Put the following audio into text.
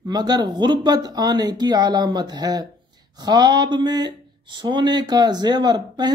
मगर गुर्बत आने की अलामत है। ख्वाब में सोने का जेवर।